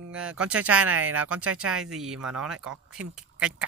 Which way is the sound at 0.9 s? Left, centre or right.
Right.